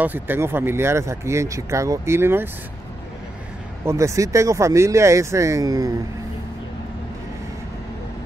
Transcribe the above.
Si tengo familiares aquí en Chicago, Illinois. Donde sí tengo familia es en